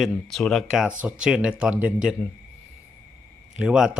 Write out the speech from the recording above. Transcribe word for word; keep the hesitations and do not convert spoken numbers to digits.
นสูดอากาศสดชื่นในตอนเย็นๆ หรือว่า